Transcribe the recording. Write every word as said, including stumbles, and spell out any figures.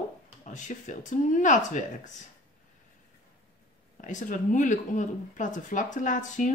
Als je veel te nat werkt. Nou is het wat moeilijk om dat op een platte vlak te laten zien.